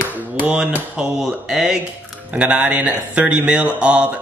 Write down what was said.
1 whole egg. I'm gonna add in 30 ml of